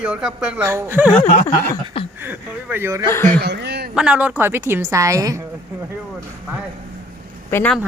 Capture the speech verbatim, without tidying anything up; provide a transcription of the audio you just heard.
โยชน์ครับเปลืองเรา ไม่มีประโยชน์ครับเปลืองเราแห้ง มันเอารถข่อยไปถิ่มไส ไม่หมดไป ไปนำ